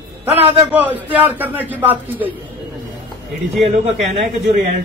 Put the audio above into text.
तनाज़े को इख्तियार करने की बात की गई है। ADGLO का कहना है कि जो रियलिटी।